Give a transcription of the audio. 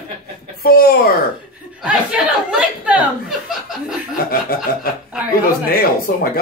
4. I should have licked them. All right, Look at those nails. Oh my God.